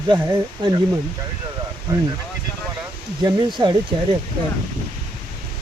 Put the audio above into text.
आहे अंजुमन. जमीन 4.5 एकर.